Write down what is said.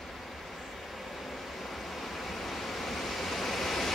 (no speech)